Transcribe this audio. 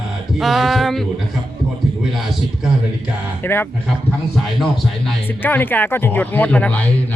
ที่ไลฟ์สดอยู่นะครับพอถึงเวลา 19 นาฬิกา เห็นไหมครับ นะครับทั้งสายนอกสายใน 19 นาฬิกาก็จะหยุดงดแล้วนะ ขอให้ลงไลฟ์